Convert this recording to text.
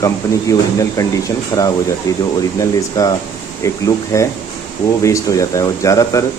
Company की original condition ख़राब हो जाती है, जो ओरिजिनल इसका एक लुक है वो वेस्ट हो जाता है। और ज़्यादातर